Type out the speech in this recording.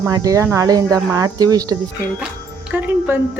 ಮಾಡಲಿಲ್ಲ, ನಾಳೆಯಿಂದ ಮಾಡ್ತೀವಿ. ಇಷ್ಟು ದಿವಸ ಹೇಳ್ತಾ ಕರೆಂಟ್ ಬಂತು.